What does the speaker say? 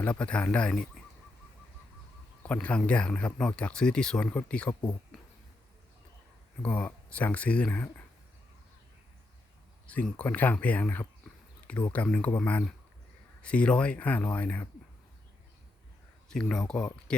รับประทานได้นี่ ค่อนข้างยากนะครับ นอกจากซื้อที่สวนเขาที่เขาปลูก แล้วก็สั่งซื้อนะฮะ ซึ่งค่อนข้างแพงนะครับ กิโลกรัมหนึ่งก็ประมาณ 400 500 นะครับ ซึ่งเราก็แก้